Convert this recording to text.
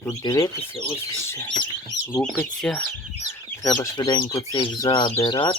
Тут дивитися, ось ще лупиться. Треба швиденько цих забирати.